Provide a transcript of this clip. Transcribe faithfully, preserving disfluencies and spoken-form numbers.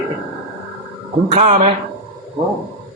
คุ้มค่าไหม โอ้